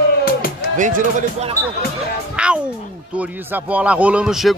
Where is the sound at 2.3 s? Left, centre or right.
Centre.